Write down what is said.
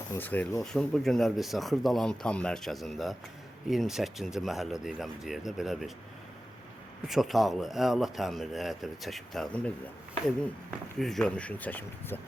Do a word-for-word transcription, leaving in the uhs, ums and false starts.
Vaxtınız xeyirli olsun. Bu günlər biz sizə Xırdalanın tam mərkəzində iyirmi səkkizinci məhəllə deyilən bir yerdə belə bir üç otaqlı, əla təmirli həyət evi çəkib təqdim edirəm. Evin üz görünüşünü çəkim sizə.